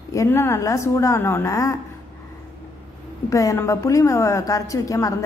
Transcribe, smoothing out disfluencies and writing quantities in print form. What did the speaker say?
எண்ணெய் நல்லா சூடானோடனே இப்போ நம்ம புளி கரைச்சி வைக்க மறந்து.